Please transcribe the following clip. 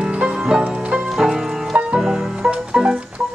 (no speech)